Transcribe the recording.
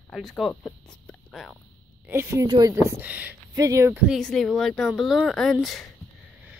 I just gotta put this back now. If you enjoyed this video, please leave a like down below and.